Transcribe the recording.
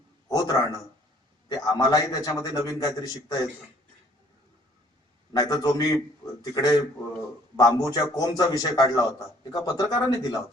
होत राहणं, ते आम्हालाही त्याच्यामध्ये नवीन काहीतरी शिकता येतं. नाहीतर जो मी तिकडे बांबूच्या कोंबचा विषय काढला होता, एका पत्रकाराने दिला होता.